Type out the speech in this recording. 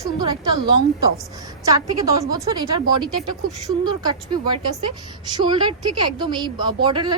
সুন্দর একটা long tops, 4 থেকে 10 বছর। এটার বডিতে একটা খুব সুন্দর কাটপি ওয়ার্ক আছে, শোল্ডার থেকে একদম এই বর্ডার।